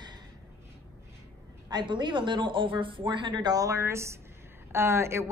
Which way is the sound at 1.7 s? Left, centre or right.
Right.